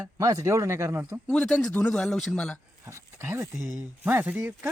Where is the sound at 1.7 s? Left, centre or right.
Centre.